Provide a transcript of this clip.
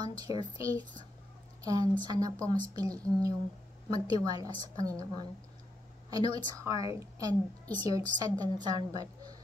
On to your faith, and sana po mas piliin yung magtiwala sa Panginoon. I know it's hard and easier said than done, but